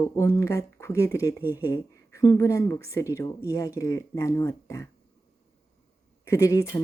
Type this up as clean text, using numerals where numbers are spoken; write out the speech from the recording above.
온갖 고개들에 대해 흥분한 목소리로 이야기를 나누었다. 그들이